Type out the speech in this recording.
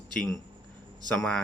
Samā